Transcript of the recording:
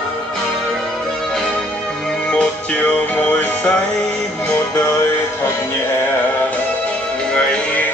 Một chiều ngồi say, một đời thật nhẹ ngày.